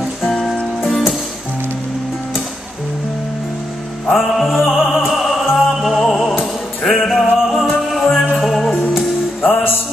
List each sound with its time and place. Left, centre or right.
4.1 s music: centre
9.4 s music: left